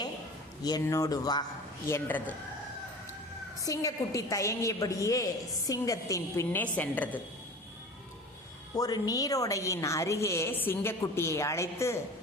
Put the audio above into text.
என்னோடு வா என்றது. சிங்கக்குட்டி தயங்கியபடியே சிங்கத்தின் பின்னே சென்றது. ஒரு நீரோடையின் அருகே சிங்கக்குட்டியை அழைத்து,